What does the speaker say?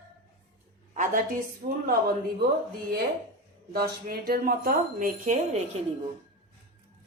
আধা টিস্পুন লবণ দিব, দিয়ে 10 মিনিটের মতো মেখে রেখে দিব।